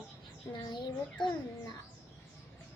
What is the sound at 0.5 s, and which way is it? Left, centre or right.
A child's voice, left.